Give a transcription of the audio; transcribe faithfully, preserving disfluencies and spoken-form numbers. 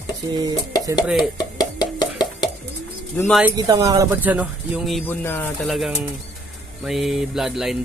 Kasi, siyempre, doon makikita mga kalapatids, ano, yung ibon na talagang may bloodline.